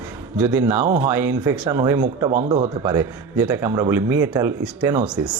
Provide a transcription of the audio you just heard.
যদি নাও হয়, ইনফেকশন হয়ে মুখটা বন্ধ হতে পারে, যেটাকে আমরা বলি মিয়েটাল স্টেনোসিস।